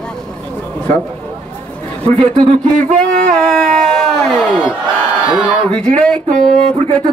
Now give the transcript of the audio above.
Sabe? Porque tudo que vai, eu não ouvi direito, porque tudo.